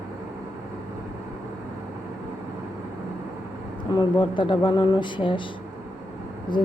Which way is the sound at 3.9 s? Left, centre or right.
Centre.